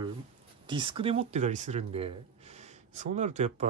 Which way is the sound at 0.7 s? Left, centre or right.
Centre.